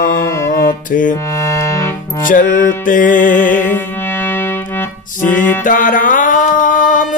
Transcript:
चलते। सीताराम।